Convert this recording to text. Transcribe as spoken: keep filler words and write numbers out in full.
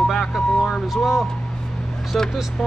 Backup alarm as well. So at this point,